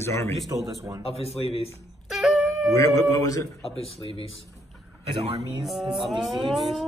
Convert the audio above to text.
His army. You stole this one. Up his sleeveys. Where? What was it? Up his sleeveys. His armies. His Up his sleeveys.